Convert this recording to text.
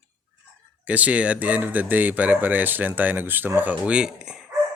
Kasi at the end of the day, pare-parehas lang tayo na gusto makauwi.